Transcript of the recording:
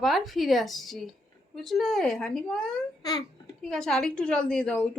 আবার ফিরে আসছি, বুঝলে হানিমা? হ্যাঁ। ঠিক আছে, আরেকটু জল দিয়ে দাও।